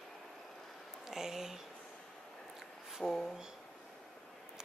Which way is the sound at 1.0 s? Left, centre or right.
Centre.